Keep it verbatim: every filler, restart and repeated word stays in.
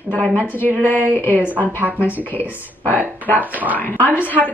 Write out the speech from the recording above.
That I meant to do today is unpack my suitcase, but that's fine. I'm just happy.